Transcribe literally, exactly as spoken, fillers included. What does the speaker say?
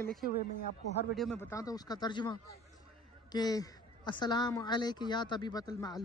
लिखे हुए मैं आपको हर वीडियो में बताता हूँ उसका तर्जुमा कि अस्सलाम अलैकुम या तबीबतुल।